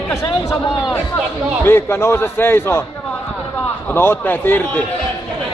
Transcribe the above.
Seisomaan! Miikka, nouse seisoo. Ota otteet irti.